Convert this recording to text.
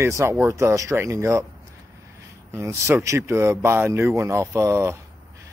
It's not worth straightening up. And it's so cheap to buy a new one off.